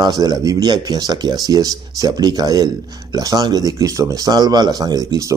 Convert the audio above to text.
De la Biblia y piensa que así es, se aplica a él. La sangre de Cristo me salva, la sangre de Cristo.